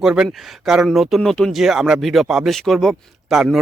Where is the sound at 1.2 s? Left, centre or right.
Centre.